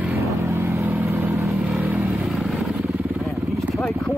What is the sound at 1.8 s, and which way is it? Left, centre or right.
Vehicle, right.